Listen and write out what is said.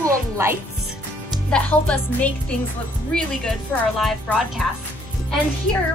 Cool lights that help us make things look really good for our live broadcast. And here